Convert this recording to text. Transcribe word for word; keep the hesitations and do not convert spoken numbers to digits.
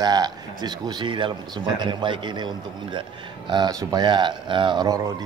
Diskusi dalam kesempatan yang baik ini untuk menja- uh, supaya uh, Roro di